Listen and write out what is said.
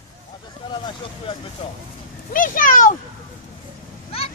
Masz Oskara na środku jakby co. Michał!